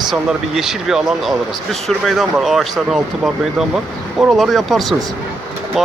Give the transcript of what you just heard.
İnsanlar bir yeşil bir alan alırız. Bir sürü meydan var. Ağaçların altı var, meydan var. Oraları yaparsınız.